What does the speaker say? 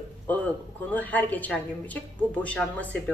O konu her geçen gün büyüyecek. Bu boşanma sebebi.